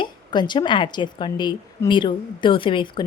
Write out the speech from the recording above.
కొంచెం యాడ్ చేసుకోండి. మీరు దోశ వేసుకునే.